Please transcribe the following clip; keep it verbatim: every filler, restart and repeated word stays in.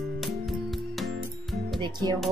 तो देखिए हो।